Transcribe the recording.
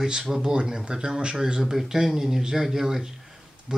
Быть свободным, потому что изобретение нельзя делать.